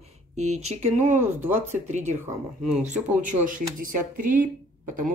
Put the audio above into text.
И chicken noodles 23 дирхама. Ну, все получилось 63, потому